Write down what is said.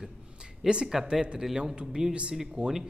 Esse catéter ele é um tubinho de silicone.